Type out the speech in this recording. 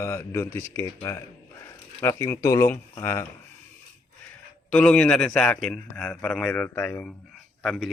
Don't skip. Malaking tulong. Tulong nyo na rin sa akin. Parang mayroon tayong pambili.